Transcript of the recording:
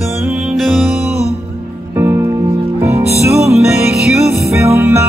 Do to make you feel my.